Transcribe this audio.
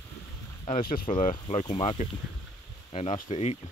And it's just for the local market and us to eat.